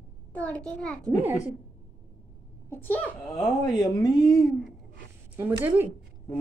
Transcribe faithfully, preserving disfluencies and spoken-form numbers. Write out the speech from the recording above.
तोड़ के खिलाती। नहीं ऐसे। अच्छी है। आ यम्मी। मुझे भी।